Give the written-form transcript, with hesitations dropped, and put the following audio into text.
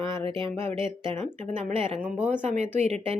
6:30 ആകുമ്പോൾ അവിടെ എത്തണം. അപ്പോൾ നമ്മൾ ഇറങ്ങുമ്പോൾ സമയത്തും ഇരുട്ട്.